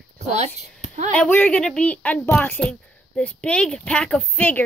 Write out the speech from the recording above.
Clutch. Hi. And we're going to be unboxing this big pack of figures.